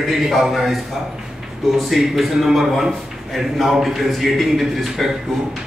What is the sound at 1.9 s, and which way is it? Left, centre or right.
A man's voice, centre.